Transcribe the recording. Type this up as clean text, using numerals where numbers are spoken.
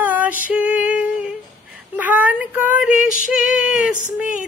আসে, ভান করে সে।